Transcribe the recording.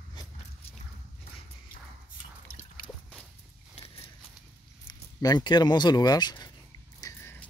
Vean qué hermoso lugar.